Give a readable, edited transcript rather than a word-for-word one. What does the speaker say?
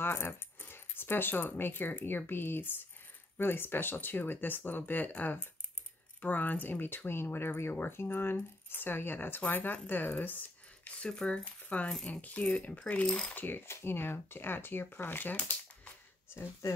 Lot of special, make your beads really special too with this little bit of bronze in between whatever you're working on. So yeah, that's why I got those. Super fun and cute and pretty to, you know, to add to your project. So